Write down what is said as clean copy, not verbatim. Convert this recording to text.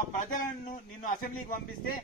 ప్రజలను నిన్ను అసెంబ్లీకి పంపిస్తే.